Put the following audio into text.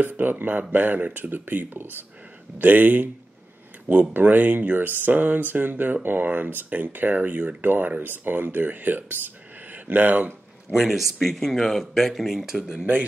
Lift up my banner to the peoples. They will bring your sons in their arms and carry your daughters on their hips. Now, when it's speaking of beckoning to the